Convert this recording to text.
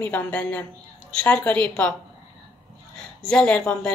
Mi van benne? Sárgarépa, zeller van benne.